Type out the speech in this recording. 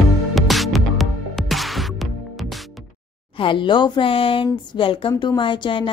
Hello friends, welcome to my channel.